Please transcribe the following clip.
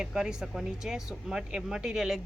કરી શકો. નીચે મટીરિયલ.